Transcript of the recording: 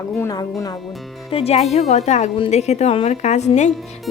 আগুন আগুন আগুন। তো যাই হোক, অত আগুন দেখে তো আমার কাজ নেই।